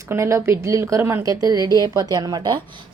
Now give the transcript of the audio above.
లోపు ఇడ్లీలు కూడా మనకైతే రెడీ అయిపోతాయి అనమాట.